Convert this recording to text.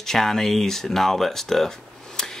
Chinese and all that stuff.